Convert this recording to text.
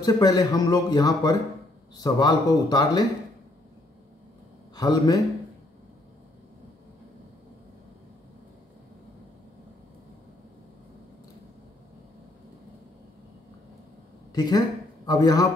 सबसे पहले हम लोग यहाँ पर सवाल को उतार लें हल में। ठीक है, अब यहाँ।